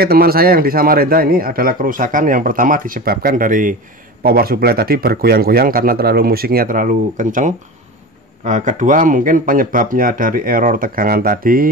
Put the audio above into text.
Teman saya yang di Samarinda, ini adalah kerusakan yang pertama disebabkan dari power supply tadi bergoyang-goyang karena terlalu musiknya terlalu kenceng. Kedua, mungkin penyebabnya dari error tegangan tadi.